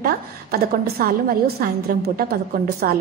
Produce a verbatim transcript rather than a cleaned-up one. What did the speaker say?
పదకొండు సార్లు మరియు సాయంత్రం పూట పదకొండు సార్లు.